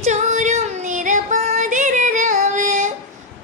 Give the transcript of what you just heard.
ചോരും നിറപാതിരരാവ്.